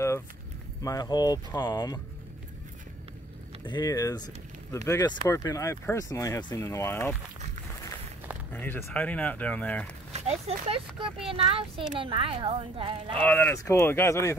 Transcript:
Of my whole palm. He is the biggest scorpion I personally have seen in the wild. And he's just hiding out down there. It's the first scorpion I've seen in my whole entire life. Oh, that is cool. Guys, what do you